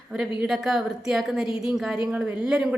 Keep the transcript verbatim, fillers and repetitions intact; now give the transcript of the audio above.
അവരെ വീടൊക്കെ വൃത്തിയാക്കുന്ന രീതിയും കാര്യങ്ങളും എല്ലാവരും കൂടെ.